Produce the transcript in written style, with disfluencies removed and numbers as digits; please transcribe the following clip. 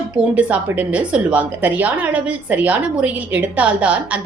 பூண்டு சாப்பிடுன்னு சொல்லுவாங்க. சரியான அளவில் சரியான முறையில் எடுத்தால்தான் அந்த